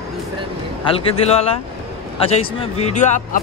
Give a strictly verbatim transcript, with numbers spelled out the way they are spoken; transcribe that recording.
दूसरा भी है। हल्के दिल वाला। अच्छा, इसमें वीडियो आप।